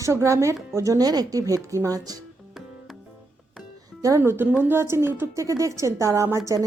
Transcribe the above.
100 গ্রামের ওজনের একটি ভেটকি মাছ। যারা নতুন বন্ধু আছেন ইউটিউব থেকে দেখছেন, তারা আমার চ্যানেল।